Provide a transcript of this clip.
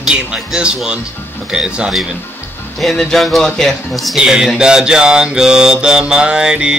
Game like this one. Okay, it's not even. In the jungle, okay, let's skip everything. In the jungle, the mighty.